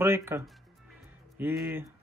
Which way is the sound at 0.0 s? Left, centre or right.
Centre.